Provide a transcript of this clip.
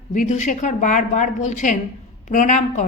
বিধুশেখর বারবার বলছেন, প্রণাম কর।